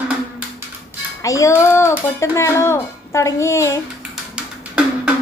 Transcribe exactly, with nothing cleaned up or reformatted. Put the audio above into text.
അയ്യോ, കൊട്ടുമേളോ തുടങ്ങിയേ.